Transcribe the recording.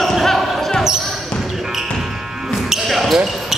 Yeah.